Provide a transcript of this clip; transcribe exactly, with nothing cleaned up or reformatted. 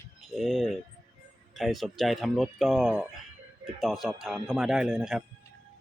โอเค ใครสนใจทำรถก็ ติดต่อสอบถามเข้ามาได้เลยนะครับ